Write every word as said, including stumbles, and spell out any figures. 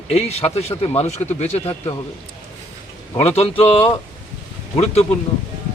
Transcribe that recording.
এই সাথে সাথে মানুষকে তো বেঁচে থাকতে হবে। গণতন্ত্র গুরুত্বপূর্ণ।